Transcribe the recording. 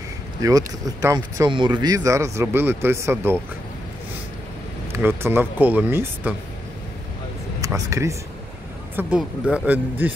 І от там в цьому рві зараз зробили той садок. От навколо міста, а скрізь. Це був дійсно.